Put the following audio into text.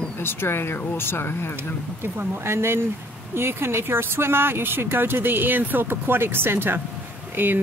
Australia also have them. I'll give one more. And then you can, if you're a swimmer, you should go to the Ian Thorpe Aquatic Centre in